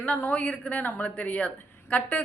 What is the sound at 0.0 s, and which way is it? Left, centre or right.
A woman's voice, left.